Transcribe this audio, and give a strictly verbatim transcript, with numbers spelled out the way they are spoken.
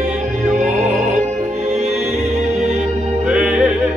Gli occhi.